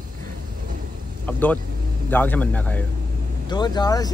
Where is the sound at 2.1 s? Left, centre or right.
Centre.